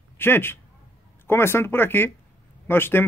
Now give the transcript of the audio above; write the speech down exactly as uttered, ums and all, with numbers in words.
Gente, começando por aqui, nós temos